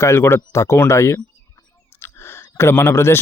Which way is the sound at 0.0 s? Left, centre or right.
Left.